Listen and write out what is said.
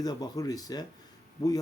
De bakır ise bu.